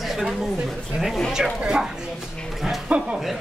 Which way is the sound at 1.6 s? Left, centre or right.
Centre.